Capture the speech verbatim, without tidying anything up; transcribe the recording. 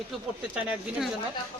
একটু পড়তে চান একদিনের জন্য।